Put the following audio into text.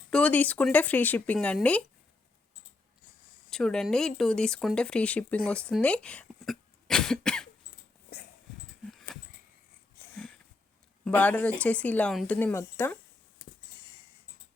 2 తీసుకుంటే free shipping అండి. చూడండి, 2 తీసుకుంటే ఫ్రీ షిప్పింగ్ వస్తుంది. బార్డర్ వచ్చేసి ఇలా ఉంటుంది మొత్తం.